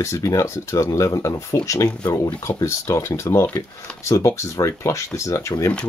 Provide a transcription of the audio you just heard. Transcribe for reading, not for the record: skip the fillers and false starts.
This has been out since 2011, and unfortunately there are already copies starting to the market. So the box is very plush. This is actually one of the empty